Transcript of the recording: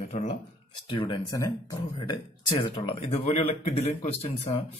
സ്റ്റുഡൻസിനെ provide ചെയ്തിട്ടുള്ളത്. ഇതുപോലെയുള്ള കിഡിലൻ ക്വസ്റ്റ്യൻസ്.